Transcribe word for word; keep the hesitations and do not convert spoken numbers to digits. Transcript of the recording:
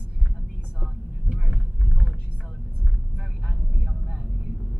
And these are, you know, American involuntary celibates, very angry young men who